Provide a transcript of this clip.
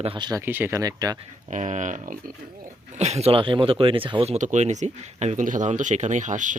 হাঁস রাখি সেখানে একটা জলাশয়ের মতো করে নিয়েছি, হাউস মতো করে নিয়েছি। আমি কিন্তু সাধারণত সেখানেই হাঁস।